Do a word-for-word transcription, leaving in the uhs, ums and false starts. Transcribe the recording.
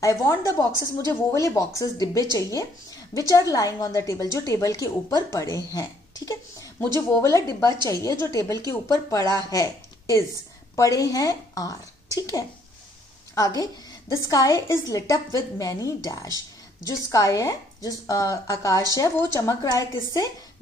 I want the boxes, मुझे वो वाले बॉक्सेस, डिब्बे चाहिए, which are lying on the table, जो टेबल के ऊपर पड़े हैं। ठीक है, मुझे वो वाला डिब्बा चाहिए जो टेबल के ऊपर पड़ा है। इज पड़े हैं, आर. ठीक है, आगे the sky is lit up with many dash, जो स्काई है, जो आकाश है, वो चमक रहा है किससे?